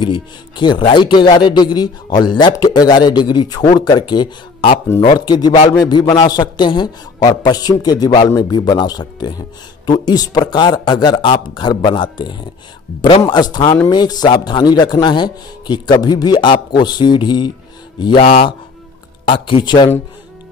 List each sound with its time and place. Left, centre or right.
0.0 s speech: centre